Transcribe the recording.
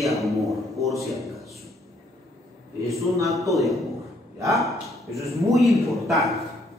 Amor, por si acaso. Es un acto de amor, ¿ya? Eso es muy importante.